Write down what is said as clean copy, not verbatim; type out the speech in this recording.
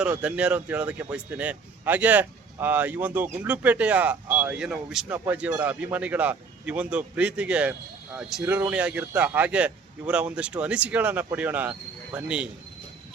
ಧನ್ಯರು ಅಂತ ಹೇಳೋದಕ್ಕೆ ಬಯಸ್ತೇನೆ. ಹಾಗೆ ಈ ಒಂದು ಗುಂಡ್ಲುಪೇಟೆಯ ಏನು ವಿಷ್ಣು ಅಪ್ಪಾಜಿಯವರ ಅಭಿಮಾನಿಗಳ ಈ ಒಂದು ಪ್ರೀತಿಗೆ ಚಿರಋಣಿಯಾಗಿರ್ತಾ, ಹಾಗೆ ಇವರ ಒಂದಷ್ಟು ಅನಿಸಿಕೆಗಳನ್ನು ಪಡೆಯೋಣ ಬನ್ನಿ.